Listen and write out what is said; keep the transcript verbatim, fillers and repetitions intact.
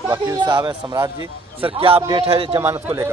वकील साहब है सम्राट जी। सर, क्या अपडेट है जमानत को लेकर?